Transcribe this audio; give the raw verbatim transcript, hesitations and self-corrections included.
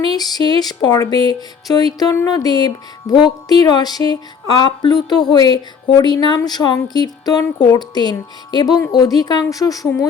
শেষ পর্বে চৈতন্যদেব ভক্তিরসে আপ্লুত হয়ে হরিনাম সংকীর্তন করতেন এবং অধিকাংশ সময়।